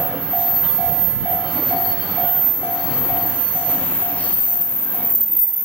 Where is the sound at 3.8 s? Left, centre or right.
Left.